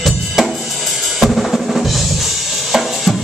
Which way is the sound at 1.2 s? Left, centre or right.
Centre.